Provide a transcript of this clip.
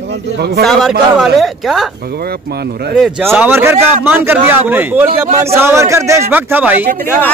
सावरकर वाले क्या भगवा का अपमान हो रहा है। अरे सावरकर का अपमान कर दिया आपने। बोल के अपमान। सावरकर देशभक्त था भाई।